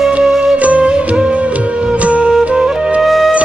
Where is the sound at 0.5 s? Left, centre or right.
Right.